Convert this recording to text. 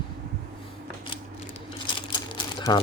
ฐาน